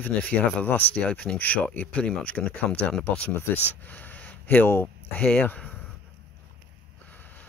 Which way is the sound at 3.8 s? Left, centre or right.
Left.